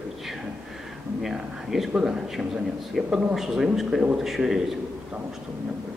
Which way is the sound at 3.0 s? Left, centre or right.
Centre.